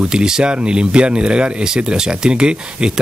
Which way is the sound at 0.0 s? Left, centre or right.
Centre.